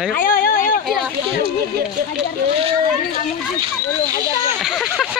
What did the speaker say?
Ayo, ayo, ayo.